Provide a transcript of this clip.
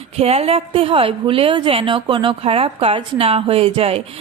খেয়াল রাখতে হয় ভুলেও যেন কোনো খারাপ কাজ না হয়ে যায়।